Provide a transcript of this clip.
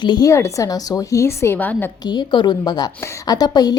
कुठलीही अडचण असो, ही सेवा नक्की करून बघा. आता पहिली.